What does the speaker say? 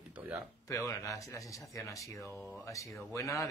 Ya. Pero bueno, la sensación ha sido buena.